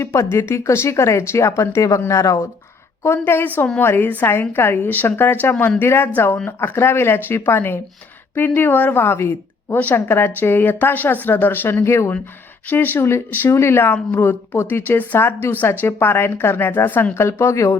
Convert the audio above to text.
पद्धती कशी करायची आपण ते बघणार आहोत. कोणत्याही सोमवारी सायंकाळी शंकराच्या मंदिरात जाऊन 11 वेलाची पाने पिंडीवर व्हावीत व शंकराचे यथाशास्त्र दर्शन घेऊन श्री शिवलीलामृत पोथीचे 7 दिवसाचे पारायण करण्याचा संकल्प घेऊन.